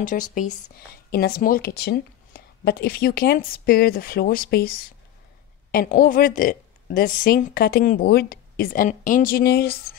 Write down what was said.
Space in a small kitchen, but if you can't spare the floor space, and over the sink cutting board is an ingenious.